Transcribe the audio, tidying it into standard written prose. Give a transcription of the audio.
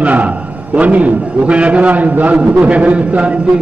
పోనీ ఒక ఎకరా కాదు ఇంకో ఎకరం ఇస్తా అంటే.